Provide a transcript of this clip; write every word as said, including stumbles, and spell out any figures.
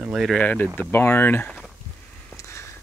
And later added the barn.